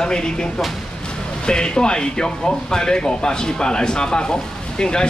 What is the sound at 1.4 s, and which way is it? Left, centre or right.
Speech, left.